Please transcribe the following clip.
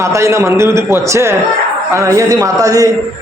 માતાજીના મંદિર સુધી પહોંચશે અને અહીંયાથી માતાજી.